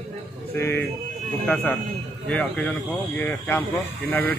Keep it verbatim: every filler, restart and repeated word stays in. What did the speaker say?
Shri Gupta sir ये occasion को, ये कैंप को इनाग्रेट।